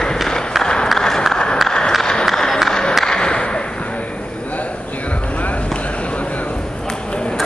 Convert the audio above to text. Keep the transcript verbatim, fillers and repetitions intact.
Llegar a jugar.